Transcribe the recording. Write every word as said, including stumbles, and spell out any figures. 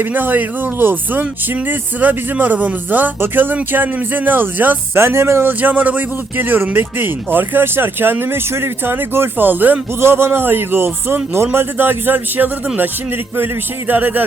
Sahibine hayırlı uğurlu olsun. Şimdi sıra bizim arabamızda. Bakalım kendimize ne alacağız? Ben hemen alacağım arabayı bulup geliyorum. Bekleyin. Arkadaşlar, kendime şöyle bir tane Golf aldım. Bu da bana hayırlı olsun. Normalde daha güzel bir şey alırdım da şimdilik böyle bir şey idare eder.